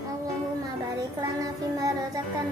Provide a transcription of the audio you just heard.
Allahumma barik lana fima razaqtana.